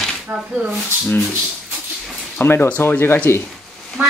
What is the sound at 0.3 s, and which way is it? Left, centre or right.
Speech, right.